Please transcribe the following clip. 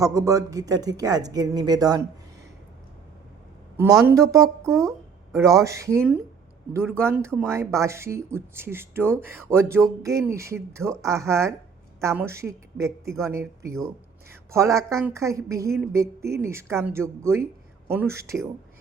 ভগবদ্ গীতা থেকে আজকের নিবেদন। মন্দপক্ক, রসহীন, দুর্গন্ধময়, বাসি, উচ্ছিষ্ট ও যজ্ঞে নিষিদ্ধ আহার তামসিক ব্যক্তিগণের প্রিয়। ফলাকাঙ্ক্ষাবিহীন ব্যক্তি নিষ্কাম যজ্ঞই অনুষ্ঠেয়।